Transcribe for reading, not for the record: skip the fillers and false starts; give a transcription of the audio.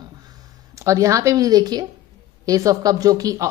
और यहाँ पे भी देखिए S of cup जो कि